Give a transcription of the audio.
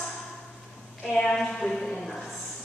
and within us.